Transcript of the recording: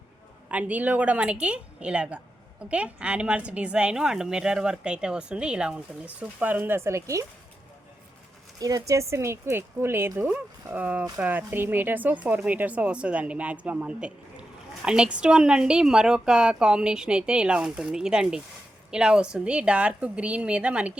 And దీనిలో కూడా మనకి ఇలాగా, okay, animals design and mirror work అయితే వస్తుంది. ఇలా ఉంటుంది. సూపర్ ఉంది అసలుకి. ఇది వచ్చేసి మీకు ఎక్కువ లేదు, ఒక 3 మీటర్స్ 4 మీటర్స్ వస్తుందండి మ్యాక్సిమం, అంతే. And next one అండి, మరొక కాంబినేషన్ అయితే ఇలా ఉంటుంది. ఇదండి, ఇలా వస్తుంది. డార్క్ గ్రీన్ మీద మనకి.